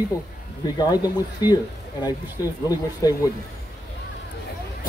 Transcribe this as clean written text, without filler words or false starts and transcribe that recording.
People regard them with fear, and I just really wish they wouldn't.